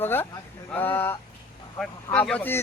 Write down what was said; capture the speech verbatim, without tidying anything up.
बघा. अं, आबाची.